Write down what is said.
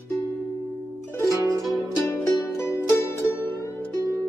(no speech)